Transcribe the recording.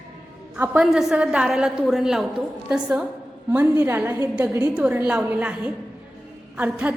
आपण जसं दाराला तोरण लावतो तसं मंदिराला हे दगडी तोरण लावलेलं आहे. अर्थात.